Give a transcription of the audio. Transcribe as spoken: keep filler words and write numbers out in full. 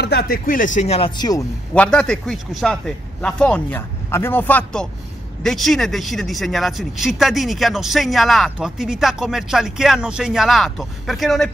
Guardate qui le segnalazioni, guardate qui, scusate, la fogna. Abbiamo fatto decine e decine di segnalazioni, cittadini che hanno segnalato, attività commerciali che hanno segnalato, perché non è